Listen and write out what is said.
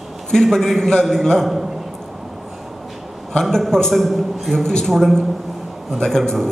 Feel பண்ணியிருக்கீங்களா இல்லைங்களா? 100% every student அந்த அகாடமிக்.